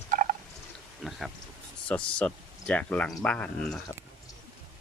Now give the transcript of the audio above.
นะครับ สดๆจากหลังบ้านนะครับ